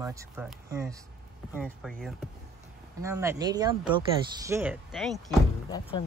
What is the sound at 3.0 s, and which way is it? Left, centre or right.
Speech, centre.